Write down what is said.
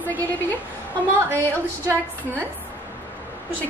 Gelebilir ama alışacaksınız. Bu şekilde.